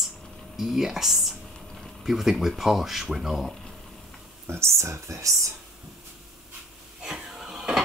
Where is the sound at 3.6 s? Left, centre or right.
Centre.